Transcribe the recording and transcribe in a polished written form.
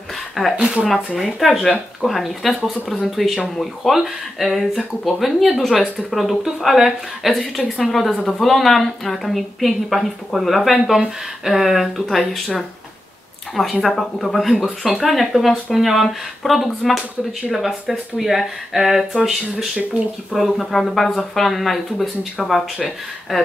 Informacyjnej. Także, kochani, w ten sposób prezentuje się mój haul zakupowy. Niedużo jest tych produktów, ale ze świeczek jestem naprawdę zadowolona. Tam mi pięknie pachnie w pokoju lawendą. Tutaj jeszcze właśnie zapach ugotowanego sprzątania, jak to Wam wspomniałam. Produkt z MAC, który dzisiaj dla Was testuję, coś z wyższej półki, produkt naprawdę bardzo zachwalany na YouTube. Jestem ciekawa, czy